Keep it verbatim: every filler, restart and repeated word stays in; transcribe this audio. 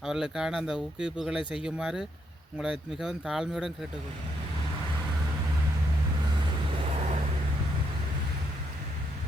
அவர்களுக்கான அந்த ஊக்குவிப்புகளை செய்யுமாறு உங்களை மிகவும் தாழ்மையுடன் கேட்டுக்கொள்கிறேன்.